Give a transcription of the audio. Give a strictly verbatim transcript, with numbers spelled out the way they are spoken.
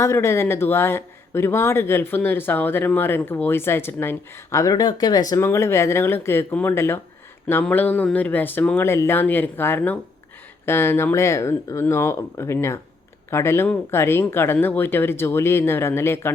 അവരുടെ തന്നെ ദുആ. ഒരുപാട് ഗൾഫിൽ നിന്ന് ഒരു സഹോദരന്മാർ എനിക്ക് വോയിസ് അയച്ചിട്ടുണ്ടായിന്. അവരുടെയൊക്കെ വിഷമങ്ങളും വേദനകളും കേൾക്കുമ്പോണ്ടല്ലോ നമ്മളതൊന്നും ഒന്നൊരു വിഷമങ്ങളെല്ലാം എന്ന് വിചാരിക്കും. കാരണം നമ്മളെ നോ പിന്നെ കടലും കരയും കടന്നു പോയിട്ട് അവർ ജോലി ചെയ്യുന്നവരാന്നല്ലേ.